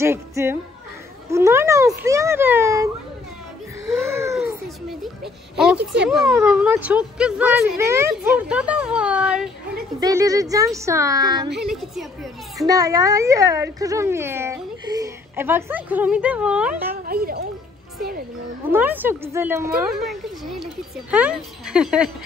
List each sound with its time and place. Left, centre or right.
0.0 s speech: centre
4.1 s baby cry: centre
5.2 s speech: centre
11.6 s speech: centre
12.6 s speech: centre
16.9 s speech: right
18.7 s speech: centre